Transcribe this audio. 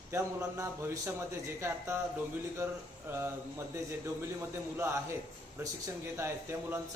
त्या मुलांना भविष्यामध्ये जे काय आता डोंबिवलीकर मध्ये जे डोंबिवलीमध्ये मुलं आहेत, प्रशिक्षण घेत आहेत, त्या मुलांचं.